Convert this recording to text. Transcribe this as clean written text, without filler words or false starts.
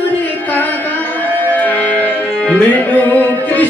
रे कागा, मैनू।